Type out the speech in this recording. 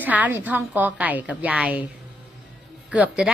เช้านี่ท่องกอไก่กับยาย เกือบจะได้